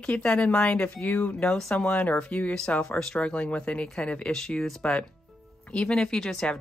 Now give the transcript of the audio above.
Keep that in mind if you know someone or if you yourself are struggling with any kind of issues, but even if you just have